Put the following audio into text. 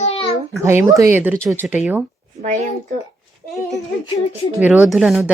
భయముతో ఎదురుచూచుటయు, భయంతో విరోధులను.